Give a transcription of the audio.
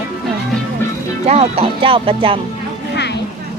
เจ้าเก่าเจ้าประจำ ขาย